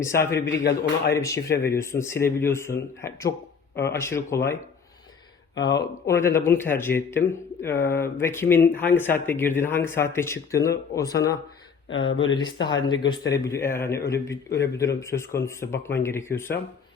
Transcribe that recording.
Misafir biri geldi, ona ayrı bir şifre veriyorsun, silebiliyorsun. Çok aşırı kolay. O nedenle bunu tercih ettim. Ve kimin hangi saatte girdiğini, hangi saatte çıktığını o sana böyle liste halinde gösterebiliyor. Eğer hani öyle bir durum söz konusu bakman gerekiyorsa.